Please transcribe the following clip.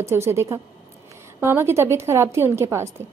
से उसे देखा। मामा की तबीयत खराब थी, उनके पास थी।